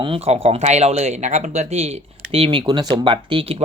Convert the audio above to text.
ของไทยเราเลยนะครับเพื่อนๆที่มีคุณสมบัติที่คิด